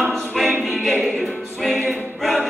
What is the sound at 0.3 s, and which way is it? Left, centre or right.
A capella, centre.